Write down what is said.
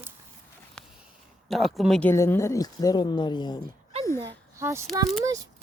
Ya aklıma gelenler ilkler onlar yani. Anne, haşlanmış.